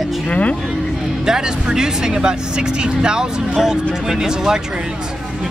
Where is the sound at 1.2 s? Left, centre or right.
Centre.